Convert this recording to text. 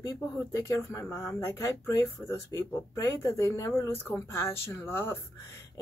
People who take care of my mom, like I pray for those people. Pray that they never lose compassion, love.